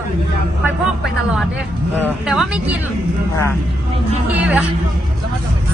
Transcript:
ไปพอกไปตลอดเนี่ย เออ แต่ว่าไม่กิน ที่แบบ